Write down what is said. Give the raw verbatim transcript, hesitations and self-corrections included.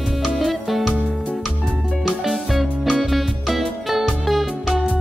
(no speech)